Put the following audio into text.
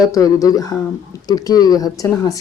ತೊಳೆದಿದ್ದು ಕಿಟಕಿ ಹಚ್ಚನ.